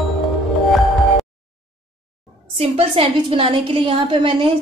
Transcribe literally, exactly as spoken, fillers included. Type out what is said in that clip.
Simple sandwich बनाने के लिए यहाँ पे मैंने।